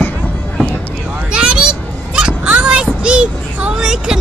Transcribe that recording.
Daddy, that always be holy.